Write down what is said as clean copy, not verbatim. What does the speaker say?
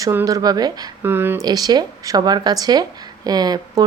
সুন্দরভাবে এসে সবার কাছে।